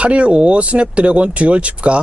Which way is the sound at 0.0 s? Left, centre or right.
Right.